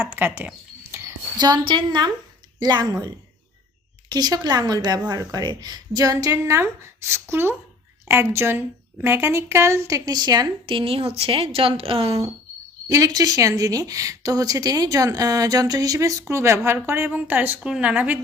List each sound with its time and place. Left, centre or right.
0.0 s a woman's voice: right
0.4 s a sound: right
1.4 s a woman's voice: right
4.1 s a woman's voice: right
6.4 s a woman's voice: right
10.2 s a woman's voice: right
11.6 s a woman's voice: right
12.9 s a woman's voice: right; by 18.2 s centre